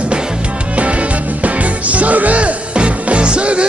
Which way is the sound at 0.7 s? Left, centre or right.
Right.